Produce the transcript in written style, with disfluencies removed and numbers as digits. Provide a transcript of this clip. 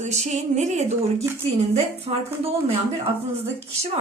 şeyin nereye doğru gittiğinin de farkında olmayan bir aklınızdaki kişi var.